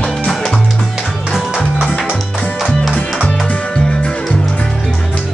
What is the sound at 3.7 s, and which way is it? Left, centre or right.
Music, left.